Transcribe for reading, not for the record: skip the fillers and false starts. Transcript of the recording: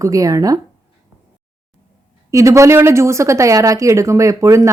ക്കുകയാണ്. ഇതുപോലെയുള്ള ജ്യൂസൊക്കെ തയ്യാറാക്കി എടുക്കുമ്പോൾ എപ്പോഴും